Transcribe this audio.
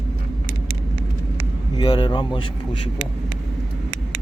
위아래로 한 번씩 보시고.